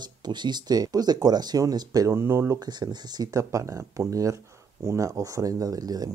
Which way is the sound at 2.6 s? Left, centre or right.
Right.